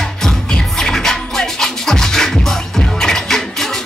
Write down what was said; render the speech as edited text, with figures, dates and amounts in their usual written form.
I'm dancing, I'm waiting, question, what will you do?